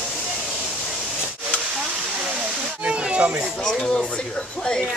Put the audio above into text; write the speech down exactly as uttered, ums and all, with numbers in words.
Tell me. Stand over here.